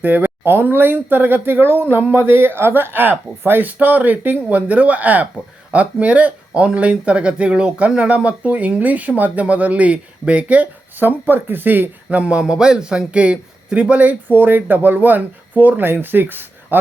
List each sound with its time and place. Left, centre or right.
0.0 s speech: right
12.1 s speech: centre; by 16.7 s right